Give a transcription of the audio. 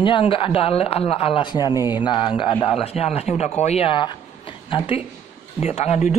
Nggak ada alasnya nih. Nah, nggak ada alasnya, alasnya udah koyak. Nanti di tangan jujur.